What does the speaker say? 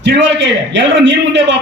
ತಿಳುವಳಿಕೆ ಇದೆ. ಎಲ್ಲರೂ ನೀನ್ ಮುಂದೆ ಬಾ.